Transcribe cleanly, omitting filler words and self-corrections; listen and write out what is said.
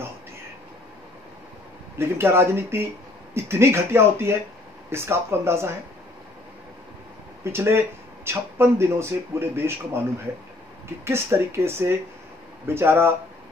होती है, लेकिन क्या राजनीति इतनी घटिया होती है, इसका आपको अंदाजा है? पिछले 56 दिनों से पूरे देश को मालूम है कि किस तरीके से बेचारा।